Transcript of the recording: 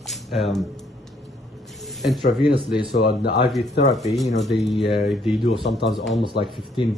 Intravenously, so the IV therapy, you know, they do sometimes almost like 15.